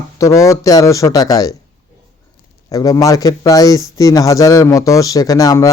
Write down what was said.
মাত্র 1300 টাকায়। এগুলো মার্কেট প্রাইস 3000-এর মতো, সেখানে আমরা।